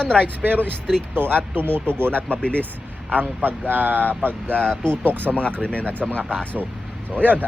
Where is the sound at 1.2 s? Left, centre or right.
Right.